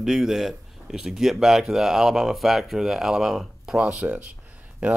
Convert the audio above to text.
Do that is to get back to that Alabama factor, that Alabama process. And I